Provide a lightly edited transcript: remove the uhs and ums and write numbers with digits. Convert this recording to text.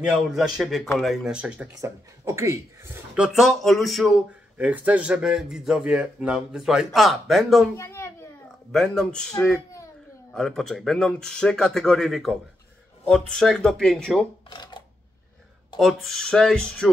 Miał dla siebie kolejne 6 takich samych. Okej, to co, Olusiu, chcesz, żeby widzowie nam wysłali? A, będą... Ja nie wiem. Będą trzy... Ja nie wiem. Ale poczekaj, będą trzy kategorie wiekowe. Od 3 do 5, od 6